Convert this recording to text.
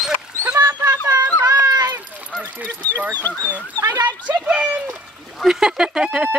Come on, Papa, bye. I got chicken.